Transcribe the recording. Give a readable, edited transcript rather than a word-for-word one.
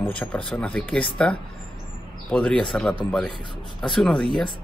Muchas personas de que esta podría ser la tumba de Jesús. Hace unos días